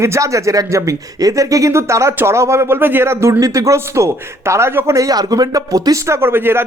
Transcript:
জাজ আছে rank jumping, এদেরকে কিন্তু তারা চড়াওভাবে বলবে যে এরা দুর্নীতিগ্রস্ত। তারা যখন এই আর্গুমেন্টটা প্রতিষ্ঠা করবে যে এরা